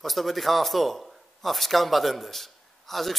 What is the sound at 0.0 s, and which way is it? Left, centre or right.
A man's voice, centre.